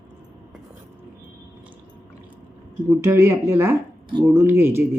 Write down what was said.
गुठळी आपल्याला मोडून घ्यायची.